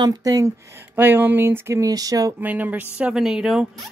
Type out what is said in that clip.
Something, by all means, give me a shout. My number is 780.